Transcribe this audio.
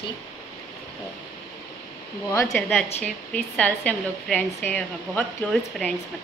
बहुत ज़्यादा अच्छे, 20 साल से हम लोग फ्रेंड्स हैं, बहुत क्लोज फ्रेंड्स।